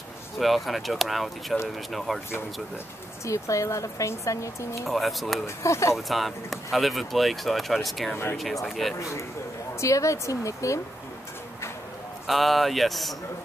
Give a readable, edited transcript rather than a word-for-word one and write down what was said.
So we all kind of joke around with each other, and there's no hard feelings with it. Do you play a lot of pranks on your teammates? Oh, absolutely. All the time. I live with Blake, so I try to scare him every chance I get. Do you have a team nickname? Yes.